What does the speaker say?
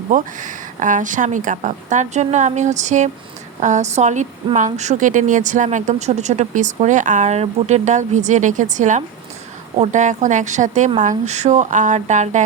স্বামী কাবাব। তার জন্য আমি হচ্ছে সলিড মাংস কেটে নিয়েছিলাম একদম ছোট ছোট পিস করে, আর বুটের ডাল ভিজিয়ে রেখেছিলাম। ওটা এখন একসাথে মাংস আর ডালটা।